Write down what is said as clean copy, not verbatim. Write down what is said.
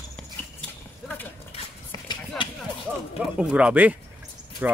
Oh, grabe.